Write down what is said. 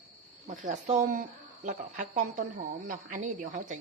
มะเขือส้ม แล้วก็ผักป้อมต้นหอมเนาะ อันนี้เดี๋ยวเฮาจะ